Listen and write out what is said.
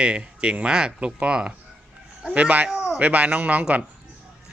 เก่งมากลูกพ่อ บ๊ายบายบ๊ายบายน้องๆก่อน